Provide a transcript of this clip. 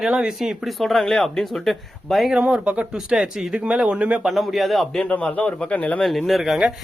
எல்லாம் விஷயம் இப்படி சொல்றாங்களே அப்படின்னு சொல்லிட்டு பயங்கரமா ஒரு பக்கம் ட்விஸ்ட் ஆயிடுச்சு. இதுக்கு மேல ஒண்ணுமே பண்ண முடியாது அப்படின்ற மாதிரி தான் ஒரு பக்கம் நிலைமையில நின்று இருக்காங்க.